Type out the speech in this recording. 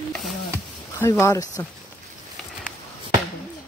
Хай вариться.